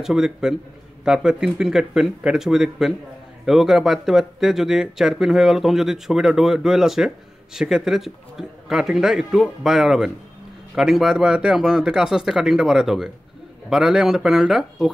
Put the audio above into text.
ছবি দেখবেন, তারপরে 3 পিন কাটবেন, কেটে ছবি দেখবেন। এবং করে বাড়তে বাড়তে যদি 4 পিন হয়ে গেল, তখন যদি ছবিটা ডুয়েল আসে, সেক্ষেত্রে কাটিংটা একটু বাড়াবেন। কাটিং বাড়াতে বাড়াতে আমাদেরকে আস্তে আস্তে কাটিংটা বাড়াতে হবে, বাড়ালে আমাদের প্যানেলটা ওকে।